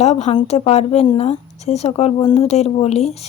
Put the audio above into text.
ভাঙতে পারবেন না, সে সকল বন্ধুদের বলি।